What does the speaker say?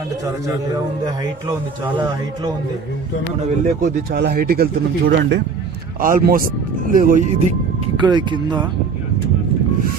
అంటే చాలా చలిగా ఉంది, హైట్ లో ఉంది, చాలా హైట్ లో ఉంది. మనం వెళ్ళే కొద్దీ చాలా హైట్కి వెళ్తున్నాం చూడండి. ఆల్మోస్ట్ ఇది ఇక్కడ కింద.